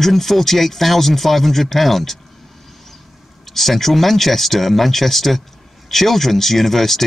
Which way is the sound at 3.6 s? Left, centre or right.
Centre.